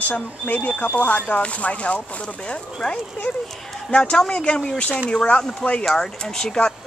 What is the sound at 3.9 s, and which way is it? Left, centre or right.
Speech, left.